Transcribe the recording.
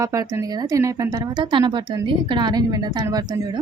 పడుతుంది కదా, తిని అయిపోయిన తర్వాత తన పడుతుంది. ఇక్కడ ఆరెంజ్ మీద తను పడుతుంది చూడు.